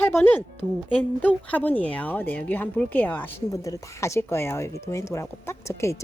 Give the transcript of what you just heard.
8번은 도엔도 화분이에요. 네, 여기 한번 볼게요. 아시는 분들은 다 아실 거예요. 여기 도엔도라고 딱 적혀 있죠.